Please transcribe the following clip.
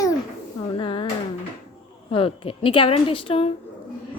అవునా, ఓకే. నీకు ఎవరంటే ఇష్టం?